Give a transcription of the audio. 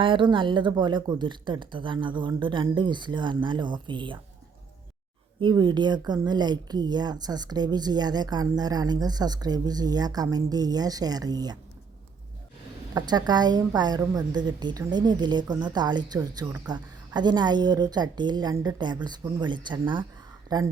പയറ് നല്ലതുപോലെ കുതിർത്തെടുത്തതാണ്. അതുകൊണ്ട് 2 വിസിൽ വന്നാൽ ഓഫ് ചെയ്യാം. ഈ വീഡിയോക്ക് ഒന്ന് ലൈക്ക് ചെയ്യുക, സബ്സ്ക്രൈബ് ചെയ്യാതെ കാണുന്നവരാണെങ്കിൽ സബ്സ്ക്രൈബ് ചെയ്യുക, കമൻറ്റ് ചെയ്യുക, ഷെയർ ചെയ്യുക. പച്ചക്കായയും പയറും വെന്ത് കിട്ടിയിട്ടുണ്ട്. ഇനി ഇതിലേക്കൊന്ന് താളിച്ചൊഴിച്ച് കൊടുക്കുക. അതിനായി ഒരു ചട്ടിയിൽ 2 ടേബിൾ സ്പൂൺ വെളിച്ചെണ്ണ, 2